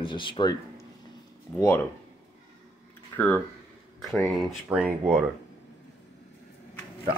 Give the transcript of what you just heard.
It's just straight water. Pure, clean spring water. The